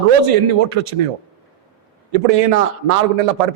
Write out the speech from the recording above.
రోజు ఎన్ని ఓట్లు వచ్చినాయో. ఇప్పుడు ఈయన 4 నెలల.